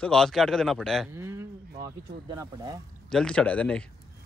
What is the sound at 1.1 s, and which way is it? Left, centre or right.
Speech, centre.